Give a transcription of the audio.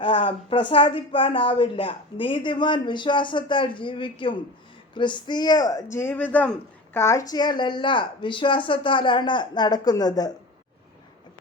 പ്രസാദിപ്പാനാവില്ല. നീതിമാൻ വിശ്വാസത്താൽ ജീവിക്കും. ക്രിസ്തീയ ജീവിതം കാഴ്ചയാലല്ല, വിശ്വാസത്താലാണ് നടക്കുന്നത്.